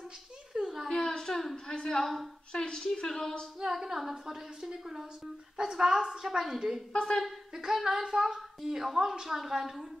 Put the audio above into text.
Stiefel rein. Ja, stimmt. Heißt ja auch, stell die Stiefel raus. Ja, genau. Und dann freut euch auf den Nikolaus. Weißt du was? Ich habe eine Idee. Was denn? Wir können einfach die Orangenschalen reintun.